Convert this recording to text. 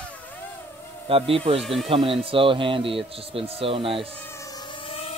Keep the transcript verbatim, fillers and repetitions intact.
That beeper has been coming in so handy. It's just been so nice.